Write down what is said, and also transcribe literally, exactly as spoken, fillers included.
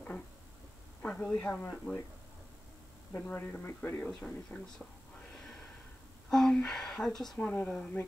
I really haven't like been ready to make videos or anything, so um, I just wanted to make